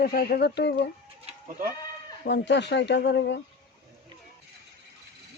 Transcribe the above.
60,000 টাকা হইব। কত? 50-60 হাজার হইব।